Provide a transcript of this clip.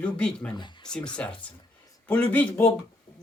Любіть мене всім серцем. Полюбіть, бо.